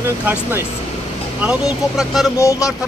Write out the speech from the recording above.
Karşısındayız. Anadolu toprakları Moğollar